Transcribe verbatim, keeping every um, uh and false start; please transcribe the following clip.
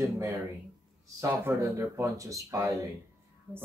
Mary, suffered under Pontius Pilate,